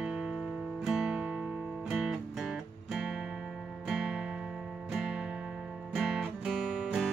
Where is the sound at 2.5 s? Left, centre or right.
Centre.